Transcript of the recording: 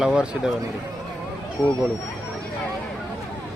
Flowers ಇದಾವೆ ನೋಡಿ, ಹೂಗಳು.